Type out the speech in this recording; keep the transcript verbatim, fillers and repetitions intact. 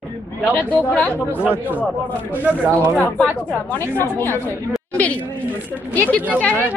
এটা দো গ্রাম। বুঝতে পারছো? দাম হবে। পাঁচ গ্রাম, অনেক রকমই আছে। বেরি ये कितने का है?